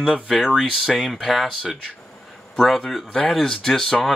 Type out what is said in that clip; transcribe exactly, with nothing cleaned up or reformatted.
The very same passage. Brother, that is dishonest.